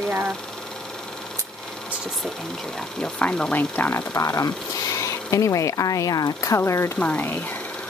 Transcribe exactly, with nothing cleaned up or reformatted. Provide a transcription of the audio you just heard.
Let's just say Andrea. You'll find the link down at the bottom. Anyway, I uh, colored my